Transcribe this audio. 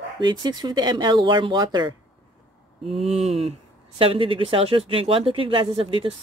With 650 ml warm water. 70 degrees Celsius. Drink 1 to 3 glasses of detox.